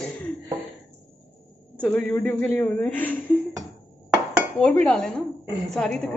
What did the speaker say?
चलो यूट्यूब के लिए हो जाए। और भी डालें ना सारी।